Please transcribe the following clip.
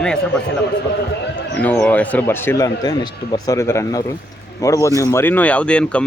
ಇನ್ನೂ ಹೆಸರು ಬರ್ಸಿಲ್ಲ, ಬರ್ಸ್ಬೇಕು. ಇನ್ನೂ ಹೆಸರು ಬರ್ಸಿಲ್ಲ ಅಂತೆ. ನೆಕ್ಸ್ಟ್ ಬರ್ಸೋರು ಇದ್ದಾರೆ ಅಣ್ಣವರು. ನೋಡ್ಬೋದು ನೀವು, ಮರಿನೂ ಯಾವುದೇನು ಕಮ್ಮಿ.